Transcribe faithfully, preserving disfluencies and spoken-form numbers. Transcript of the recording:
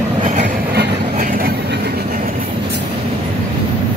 (no speech)